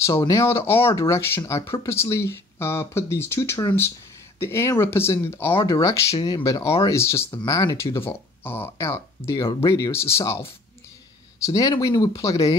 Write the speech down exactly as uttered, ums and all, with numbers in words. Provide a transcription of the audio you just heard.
So now the r direction, I purposely uh, put these two terms. The n represents r direction, but r is just the magnitude of uh, L, the radius itself. So then when we plug it